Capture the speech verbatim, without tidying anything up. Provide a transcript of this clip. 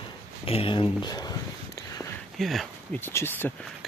And yeah, it's just a